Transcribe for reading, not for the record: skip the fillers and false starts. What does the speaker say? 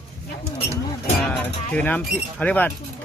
ถือน้ำที่เขาเรียกว่า